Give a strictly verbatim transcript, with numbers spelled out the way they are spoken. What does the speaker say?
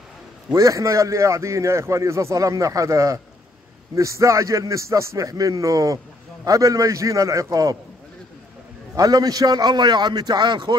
وإحنا يلي قاعدين يا إخواني إذا ظلمنا حدا نستعجل نستسمح منه قبل ما يجينا العقاب. قال له من شان الله يا عمي تعال خذ.